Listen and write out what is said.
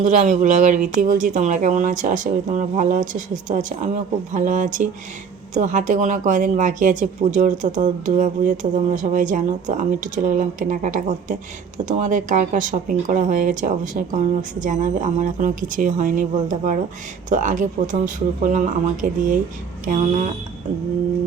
বন্ধুরা, আমি ব্লগার বিথি বলছি। তোমরা কেমন আছো? আশা করি তোমরা ভালো আছো, সুস্থ আছো। আমিও খুব ভালো আছি। তো হাতে গোনা কয়দিন বাকি আছে পুজোর, তো দুর্গা পুজো তো তোমরা সবাই জানো। তো আমি একটু চলে গেলাম কেনাকাটা করতে। তো তোমাদের কার কার শপিং করা হয়ে গেছে অবশ্যই কমেন্ট বক্সে জানাবে। আমার এখনও কিছুই হয়নি বলতে পারো। তো আগে প্রথম শুরু করলাম আমাকে দিয়েই, কেননা।